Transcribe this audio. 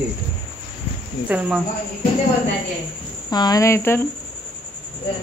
चल मग. हा, नाही तर.